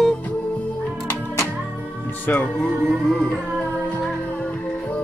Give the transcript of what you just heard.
And so, ooh, ooh, ooh.